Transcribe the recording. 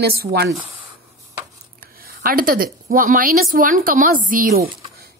-1. அடுத்தது -1, 0.